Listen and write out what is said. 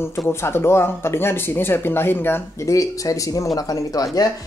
Cukup satu doang. Tadinya di sini saya pindahin kan. Jadi saya di sini menggunakan itu aja.